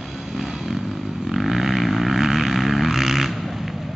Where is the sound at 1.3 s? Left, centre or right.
Centre.